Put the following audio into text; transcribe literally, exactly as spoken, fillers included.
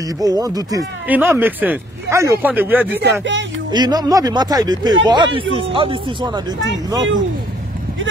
Oyibo, wan do things. E no make sense. How you come dey wear this kind? E no no be matter e dey pay, but all these things, all these things wey una dey do, e no good.